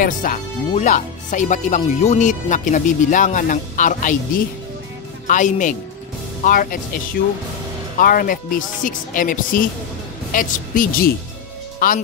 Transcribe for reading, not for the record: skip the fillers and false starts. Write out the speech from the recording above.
Pwersa mula sa iba't ibang unit na kinabibilangan ng RID, IMEG, RHSU, RMFB 6 MFC, HPG,